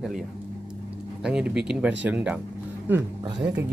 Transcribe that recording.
Kali ya. Makanya dibikin versi rendang. Rasanya kayak.